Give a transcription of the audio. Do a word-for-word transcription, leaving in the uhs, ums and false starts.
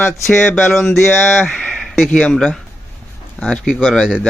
আছে বেলন দিয়া, দেখি আমরা আর কি করা যায়।